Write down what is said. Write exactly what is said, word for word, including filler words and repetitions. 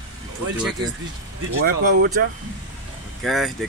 Oil check is dig- digital. Wiper water. Okay, the